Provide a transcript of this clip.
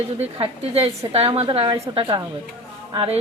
যদি খাটতে যাই সেটাই আমাদের 250 টাকা হবে। আর এই।